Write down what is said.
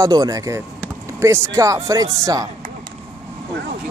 Adone che pesca Frezza.